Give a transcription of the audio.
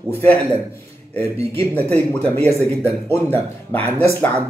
وفعلا بيجيب نتائج متميزة جدا. قلنا مع الناس اللي عندها.